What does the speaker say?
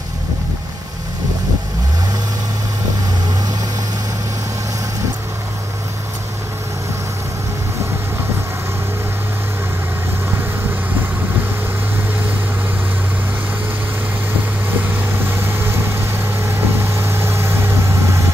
(no speech)